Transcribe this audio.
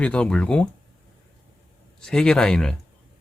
더 물고 3개 라인을.